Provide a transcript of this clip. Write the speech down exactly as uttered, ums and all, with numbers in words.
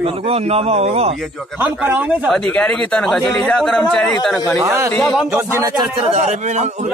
हंगामा होगा, हम कराएंगे सर। अधिकारी की तनख्वाह चली जा, कर्मचारी की तनख्वाह नहीं जाती। जो दिन चल चल।